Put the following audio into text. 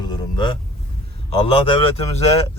Durumda. Allah devletimize